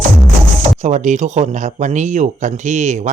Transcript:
สวัสดีทุกคนนะครับ วันนี้อยู่กันที่วัด